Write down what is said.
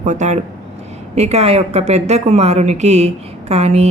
పోతాడు. ఇక ఆ యొక్క పెద్ద కుమారునికి కానీ.